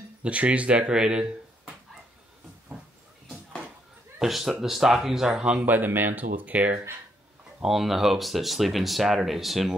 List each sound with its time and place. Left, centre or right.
0.2 s speech: centre
4.2 s speech: centre
5.7 s speech: right
7.6 s speech: centre